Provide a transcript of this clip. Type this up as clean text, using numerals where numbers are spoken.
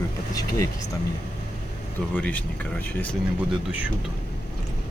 Патички якісь там є. Тогорічні, коротше. Якщо не буде дощу, то.